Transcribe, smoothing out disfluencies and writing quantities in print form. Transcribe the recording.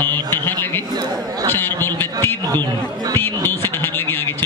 और डहार लगी 4 बॉल में 3 गोल, 3-2 से डहार लगी आगे।